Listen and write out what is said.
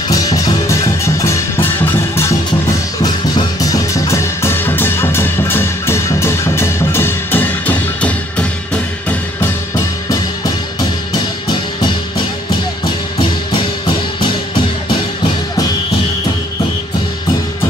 (no speech)